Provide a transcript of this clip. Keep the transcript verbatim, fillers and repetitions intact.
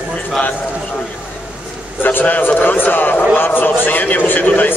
Zaczynając od końca, bardzo przyjemnie mu się tutaj.